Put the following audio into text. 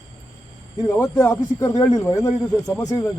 ನಿನ್ಗೆ ಅವತ್ತೇ ಆಫೀಸಿಗೆ ಕರೆದು ಹೇಳಿಲ್ವಾ ಏನಾದ್ರು ಇದು ಸಮಸ್ಯೆ ಇದೆ?